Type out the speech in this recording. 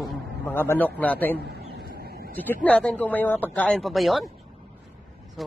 Mga manok natin. Check natin kung may mga pagkain pa ba yon. So,